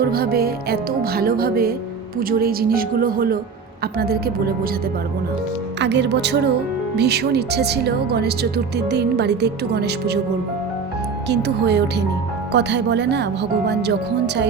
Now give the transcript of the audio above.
সুন্দরভাবে, এত ভালোভাবে পুজোর এই জিনিসগুলো হলো, আপনাদেরকে বলে বোঝাতে পারবো না। আগের বছরও ভীষণ ইচ্ছে ছিল গণেশ চতুর্থীর দিন বাড়িতে একটু গণেশ পুজো করব, কিন্তু হয়ে ওঠেনি। কথায় বলে না, ভগবান যখন চাই।